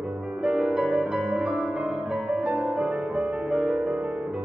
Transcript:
(no speech)